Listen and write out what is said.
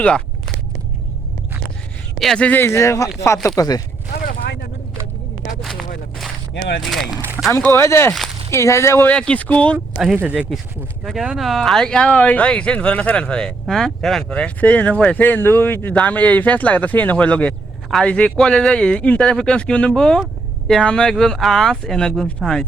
যা। এ আছে যে এই যে পার্থক্য আছে। আমি কই যে এই সাইডে ওই এক স্কুল আর এই সাইডে এক স্কুল। আর ওই হ্যাঁ, সেই না হয় সেই দুই দাম এই ফেস লাগে তো সেই না হয় লগে। আর এই যে কলেজে ইন্টার ফ্রিকোয়েন্সি কি নেবো, এখানে একজন আর্টস, এখানে একজন সায়েন্স।